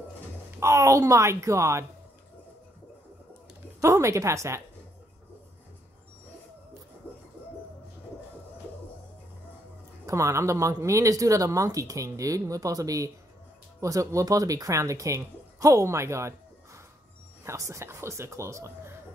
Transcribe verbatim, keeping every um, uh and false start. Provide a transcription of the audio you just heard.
Oh my god. Oh, make it past that. Come on, I'm the monkey. Me and this dude are the Monkey King, dude. We're supposed to be, we're supposed to be crowned the king. Oh my god. That was, that was a close one.